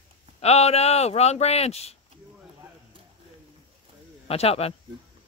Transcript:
Oh no, wrong branch. Watch out, Ben.